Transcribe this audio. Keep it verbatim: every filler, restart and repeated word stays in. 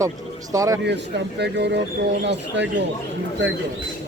Stare? On jest z tamtego roku, ona z tego, z lutego.